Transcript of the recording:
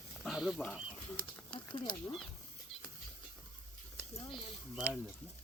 अरे बाबा. बाहेर ना.